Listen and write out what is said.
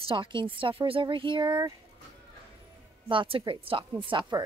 Stocking stuffers over here. Lots of great stocking stuffers.